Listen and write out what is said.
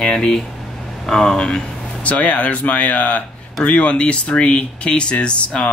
Handy. So yeah, there's my review on these three cases.